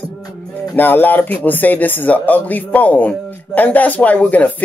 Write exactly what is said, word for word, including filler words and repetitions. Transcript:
Now, a lot of people say this is an ugly phone, and that's why we're gonna